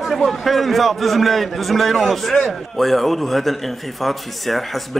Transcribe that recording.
كاين انفاق 2 ملايين، 2 ملايين ونص. ويعود هذا الانخفاض في السعر حسب.